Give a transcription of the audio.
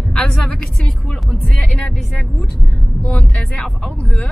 Also es war wirklich ziemlich cool und sehr inhaltlich sehr gut und sehr auf Augenhöhe.